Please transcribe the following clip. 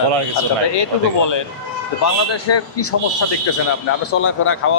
বলার কিছু নাই। এইটুকু বলেন যে বাংলাদেশের কি সমস্যা দেখতেছেন আপনি? আপনি চলাফেরা, খাওয়া।